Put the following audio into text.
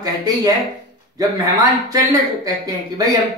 कहते ही है, जब मेहमान चलने को कहते हैं कि भाई हम।